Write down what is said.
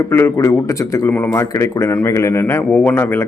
இருக்கக்கூடிய ஊட்டச்சத்துக்கள் மூலமாக கிடைக்கக்கூடிய நன்மைகள் என்னென்ன ஒவ்வொன்றா.